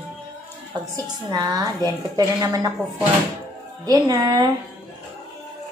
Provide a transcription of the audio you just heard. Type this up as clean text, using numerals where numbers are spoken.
Pag 6 na, then prepare na naman ako for dinner.